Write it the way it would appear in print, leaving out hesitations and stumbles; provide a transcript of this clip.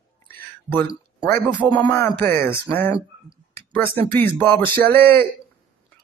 But right before my mind passed, man, rest in peace, Barbara Shelley.